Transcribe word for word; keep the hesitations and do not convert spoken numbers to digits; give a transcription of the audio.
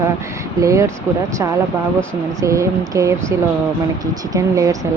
Layers కూడా చాలా బాగా వస్తుందండి. సేమ్ కేఎఫ్సీలో మనకి చికెన్ లేయర్స్ ఎలా.